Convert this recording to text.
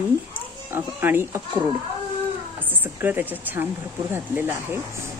आणि अक्रोड असं सगळं त्याच्यात छान भरपूर घातलेलं आहे.